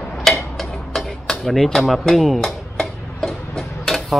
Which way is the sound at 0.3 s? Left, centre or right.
Centre.